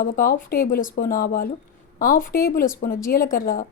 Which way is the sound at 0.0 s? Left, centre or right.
Left.